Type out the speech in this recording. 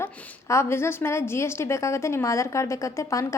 ಆ ಬಿಸ್ನೆಸ್ ಮೇಲೆ GST ಬೇಕಾಗುತ್ತೆ, ನಿಮ್ಮ ಆಧಾರ್ ಕಾರ್ಡ್ ಬೇಕಾಗುತ್ತೆ, ಪಾನ್ ಕಾರ್ಡ್.